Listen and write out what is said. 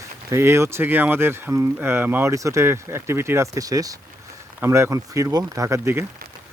তো এই হচ্ছে গিয়ে আমাদের মাওয়া রিসোর্টের অ্যাক্টিভিটির আজকে শেষ। আমরা এখন ফিরবো ঢাকার দিকে।